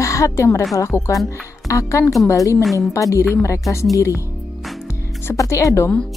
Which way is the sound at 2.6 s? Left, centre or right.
Centre.